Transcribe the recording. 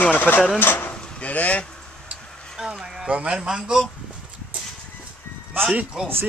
You want to put that in? ¿Quieres Oh my God. Comer mango? Sí.